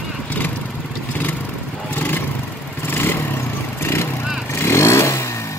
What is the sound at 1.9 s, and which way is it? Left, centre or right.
Vehicle, left.